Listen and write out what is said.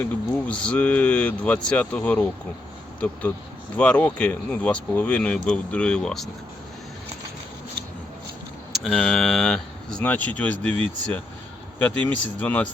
Був з 20-го року. Тобто 2 роки, ну 2,5 був другий власник. Значить, ось дивіться, п'ятий місяць 12.